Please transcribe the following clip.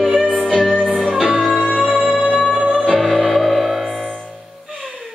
Ist es aus?